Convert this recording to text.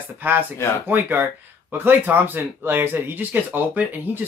The passing, the point guard. But Klay Thompson, like I said, he just gets open and he just